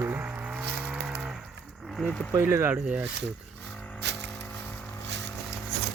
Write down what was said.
नाही तर पहिले झाड हे असे होते.